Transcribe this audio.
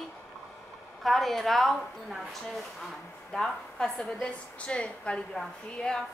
Care erau în acel an, da? Ca să vedeți ce caligrafie a